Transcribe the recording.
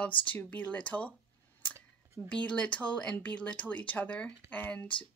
To belittle and belittle each other and